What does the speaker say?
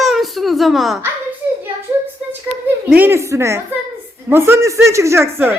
Olmuşsunuz ama. Anne, bir şey diyeceğim. Şunun üstüne çıkabilir miyim? Neyin üstüne? Masanın üstüne. Masanın üstüne çıkacaksın.